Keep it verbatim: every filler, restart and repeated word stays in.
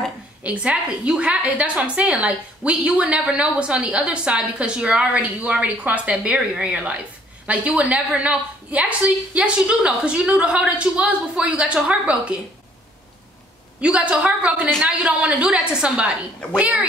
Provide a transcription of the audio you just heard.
Exactly. You have. That's what I'm saying. Like we, you would never know what's on the other side because you're already, you already crossed that barrier in your life. Like you would never know. Actually, yes, you do know because you knew the hoe that you was before you got your heart broken. You got your heart broken and now you don't want to do that to somebody. Well, Period.